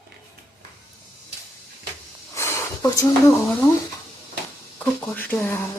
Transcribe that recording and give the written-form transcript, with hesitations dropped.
প্রচণ্ড গরম, খুব কষ্ট।